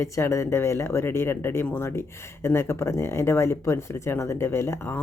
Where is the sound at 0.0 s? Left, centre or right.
Left.